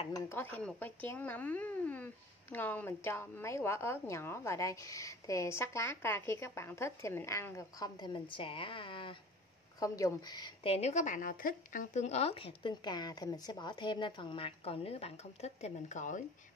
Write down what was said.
Mình có thêm một cái chén mắm ngon, mình cho mấy quả ớt nhỏ vào đây thì sắc lát ra, khi các bạn thích thì mình ăn, được không thì mình sẽ không dùng. Thì nếu các bạn nào thích ăn tương ớt hoặc tương cà thì mình sẽ bỏ thêm lên phần mặt, còn nếu các bạn không thích thì mình khỏi.